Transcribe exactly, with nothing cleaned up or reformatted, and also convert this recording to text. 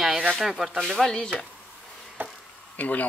In realtà mi porta le valigie. Non vogliamo.